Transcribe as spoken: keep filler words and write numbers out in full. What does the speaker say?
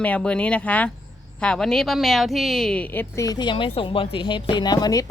แมวเบอร์นี้นะคะ ค่ะ วันนี้ป้าแมวที่ FC ที่ยังไม่ส่งบอนสีให้ FC นะวันนี้